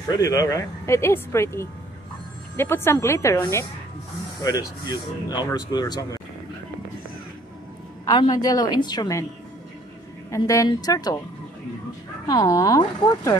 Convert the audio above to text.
Pretty though, right? It is pretty. They put some glitter on it. I just use Elmer's glue or something. Armadillo instrument. And then turtle. Aww, poor turtle.